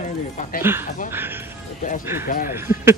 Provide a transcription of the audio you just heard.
Ini pakai apa? PSU guys.